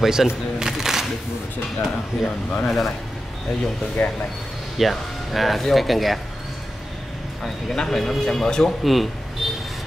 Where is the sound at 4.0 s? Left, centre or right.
Left.